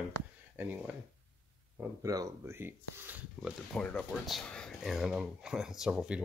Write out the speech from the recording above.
Anyway, I'll put out a little bit of heat, but they're pointed upwards, and I'm several feet